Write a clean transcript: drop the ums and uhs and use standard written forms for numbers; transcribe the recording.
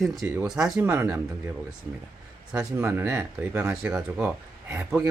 cm 요거 40만원에 한번 등재해 보겠습니다. 40만원에 또 입양하셔가지고 예쁘게.